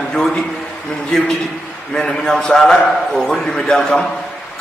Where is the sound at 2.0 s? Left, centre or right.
Centre.